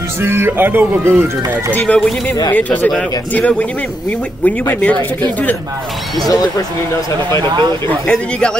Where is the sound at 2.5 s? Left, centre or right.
Centre.